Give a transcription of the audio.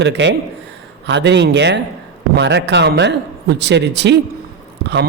இருக்கேன். அதை நீங்கள் மறக்காமல் உச்சரித்து.